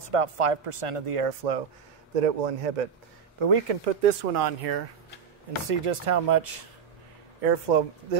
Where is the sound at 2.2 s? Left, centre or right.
Right.